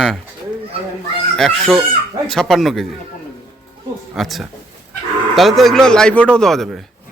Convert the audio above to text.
হ্যাঁ, 156 কেজি। আচ্ছা, তাহলে তো এগুলো লাইভ ওয়েটও দেওয়া যাবে।